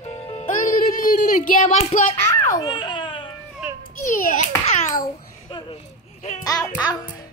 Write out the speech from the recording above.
Get my butt. Ow! Yeah, ow. Ow, ow.